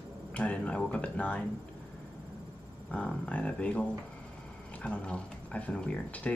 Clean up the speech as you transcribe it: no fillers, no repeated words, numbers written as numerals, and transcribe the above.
I didn't. I woke up at 9. I had a bagel. I don't know. I've been weird. Today.